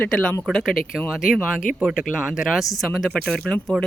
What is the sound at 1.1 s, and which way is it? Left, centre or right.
Speech, centre.